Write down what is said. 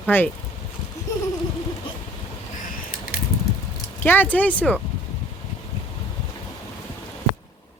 ભાઈ, ક્યાં જઈશું?